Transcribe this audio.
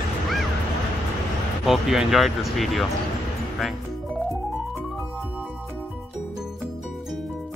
Hope you enjoyed this video. Thanks.